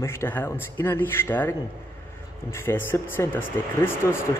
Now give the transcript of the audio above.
Möchte der Herr uns innerlich stärken. In Vers 17, dass der Christus durch